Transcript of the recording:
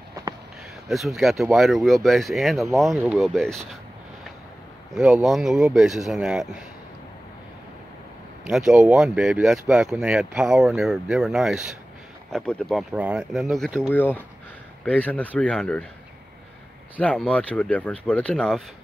This one's got the wider wheelbase and the longer wheelbase. Look how long the wheelbase is on that. That's 01, baby. That's back when they had power and they were nice. I put the bumper on it. And then look at the wheel base on the 300. It's not much of a difference, but it's enough.